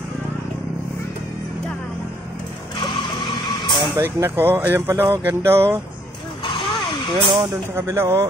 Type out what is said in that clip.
Ayan, bike na ko. Ayan pala oh, ganda oh. Ayan oh, doon sa kabila oh.